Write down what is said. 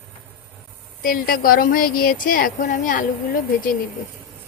তেলটা গরম হয়ে গিয়েছে, এখন আমি আলুগুলো ভেজে নেব।